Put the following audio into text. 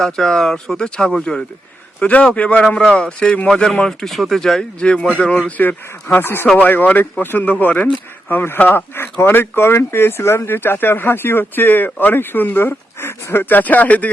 চাচার সাথে ছাগল চড়াতে। তো যাই হোক, এবার আমরা সেই মজার মানুষটির সাথে যাই, যে মজার মানুষের হাসি সবাই অনেক পছন্দ করেন। আমরা অনেক কমেন্ট পেয়েছিলাম যে চাচার হাসি হচ্ছে অনেক সুন্দর। তো চাচা, এদিকে।